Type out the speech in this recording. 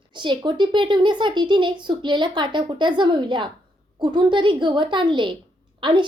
शेकोटी पेटविण्यासाठी तिने सुकलेल्या काट्याकुट्या जमविल्या, कुठून तरी गवत आणले आणि.